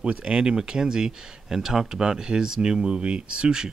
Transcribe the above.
With Andy McKenzie and talked about his new movie, Sushi.